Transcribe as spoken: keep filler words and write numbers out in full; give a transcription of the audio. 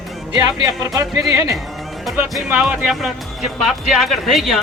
જે આપણી આ પ્રભાત ફેરી છે ને, પ્રભાત ફેરીમાં આવવાથી આપણા જે પાપ જે આગળ થઈ ગયા.